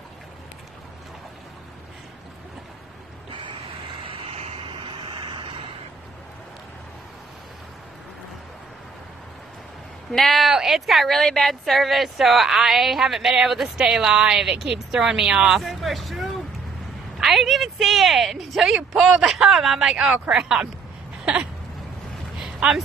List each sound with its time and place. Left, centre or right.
10.1 s a woman's voice: centre
22.6 s speech: right